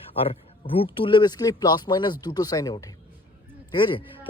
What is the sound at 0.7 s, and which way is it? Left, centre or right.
Speech, left.